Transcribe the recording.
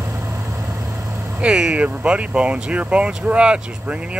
Hey everybody, Bones here, Bones Garage, just bringing you